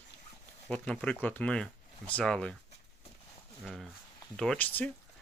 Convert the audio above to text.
От, наприклад, ми взяли дочці.